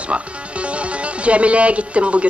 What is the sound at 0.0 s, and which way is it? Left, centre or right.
Speech, right.